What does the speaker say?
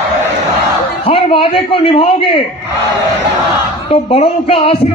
हर वादे को निभाओगे तो बड़ों का आशीर्वाद।